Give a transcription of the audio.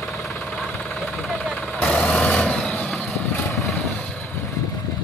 (no speech)